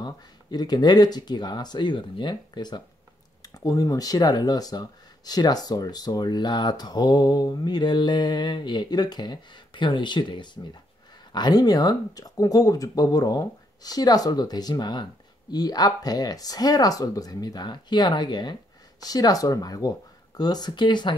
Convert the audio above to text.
이렇게 내려찍기가 쓰이거든요. 그래서 꾸밈음 시라를 넣어서 시라솔, 솔라, 도, 미렐레, 예, 이렇게 표현해 주시면 되겠습니다. 아니면 조금 고급 주법으로 시라솔도 되지만 이 앞에 세라솔도 됩니다. 희한하게 시라솔 말고 그 스케일상에.